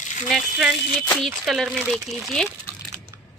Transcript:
Next friends ये peach colour में देख लीजिए।